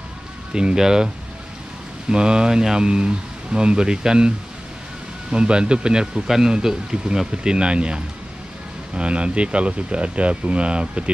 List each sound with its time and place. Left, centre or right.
0.5 s speech: right
5.3 s speech: right